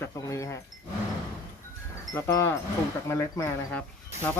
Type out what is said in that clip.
จากตรงนี้ฮะ แล้วก็ปลูกจากเมล็ดมานะครับเราก็